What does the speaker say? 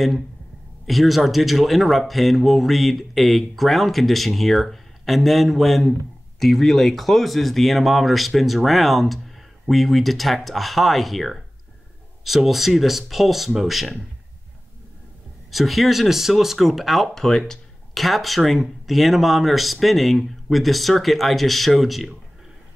Here's our digital interrupt pin. We'll read a ground condition here, and then when the relay closes, the anemometer spins around, we detect a high here. So we'll see this pulse motion. So here's an oscilloscope output capturing the anemometer spinning with the circuit I just showed you.